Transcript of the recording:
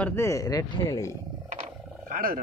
வருது ரெட்டை இலை.